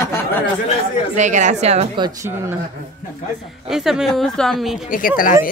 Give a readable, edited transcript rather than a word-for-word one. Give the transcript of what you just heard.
Desgraciados cochinos. Esa me gustó a mí. Es que te la.